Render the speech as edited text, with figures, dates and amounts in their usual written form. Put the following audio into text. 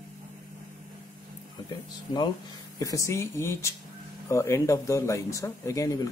Okay, so now if you see each end of the lines, again you will